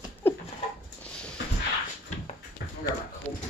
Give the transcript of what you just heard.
I got my coat.